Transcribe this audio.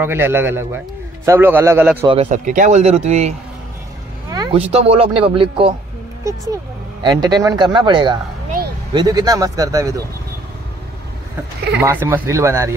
के लिए अलग अलग भाई, सब लोग अलग अलग शौक है सबके। क्या बोलते ऋत्वी? कुछ तो बोलो अपनी पब्लिक को। कुछ नहीं। एंटरटेनमेंट करना पड़ेगा। नहीं। वेदू कितना मस्त करता है वेदू, माँ से मस्त रील बना रही है।